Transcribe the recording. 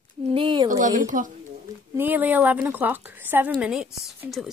Nearly 11 o'clock. Nearly 11 o'clock. 7 minutes until it's